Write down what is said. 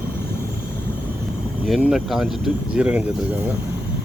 எண்ணெய் காஞ்சிட்டு ஜீரகம் சேர்த்துருக்காங்க.